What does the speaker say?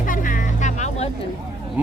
1,500 ถ้าเหมาหมดนั่น